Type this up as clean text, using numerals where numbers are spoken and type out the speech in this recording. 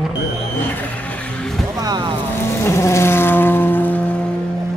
Opa!